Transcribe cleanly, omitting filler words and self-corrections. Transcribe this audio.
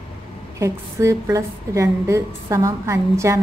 X plus 2 സമം 5 ആണ്.